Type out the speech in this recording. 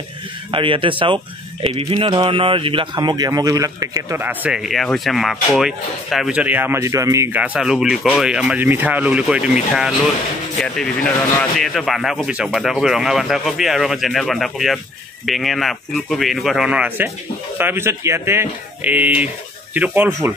আৰু ইয়াতে চাওক, এই বিভিন্ন ধৰণৰ যিবিলাক সামগ্ৰীবিলাক পেকেটত আছে। এয়া হৈছে মাকৈ, তাৰপিছত এয়া আমাৰ যিটো আমি গাছ আলু বুলি কওঁ, এই আমাৰ মিঠা আলু বুলি কওঁ, এইটো মিঠা আলু। ইয়াতে বিভিন্ন ধৰণৰ আছে। ইয়াতে বন্ধাকবি চাওক, বন্ধাকবি, ৰঙা বন্ধাকবি আৰু আমাৰ জেনেৰেল বন্ধাকবি, ইয়াত বেঙেনা, ফুলকবি এনেকুৱা ধৰণৰ আছে। তাৰপিছত ইয়াতে এই যিটো কলফুল।